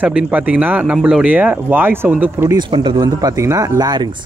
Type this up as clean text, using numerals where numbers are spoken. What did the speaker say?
அப்படின்னு பார்த்தீங்கன்னா நம்மளுடைய வாய்ஸை வந்து ப்ரொடியூஸ் பண்ணுறது வந்து பார்த்தீங்கன்னா லாரிங்ஸ்.